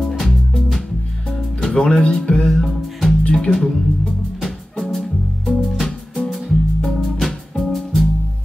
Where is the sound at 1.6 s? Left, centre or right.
Centre.